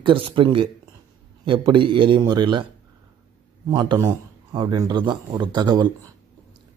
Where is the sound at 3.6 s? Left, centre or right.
Centre.